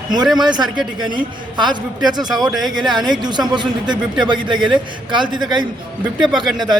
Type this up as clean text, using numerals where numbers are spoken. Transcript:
मोरेमाळेसारख्या ठिकाणी आज बिबट्याचं सावट आहे. गेल्या अनेक दिवसांपासून तिथे बिबटे बघितले गेले. काल तिथे काही बिबटे पकडण्यात आले.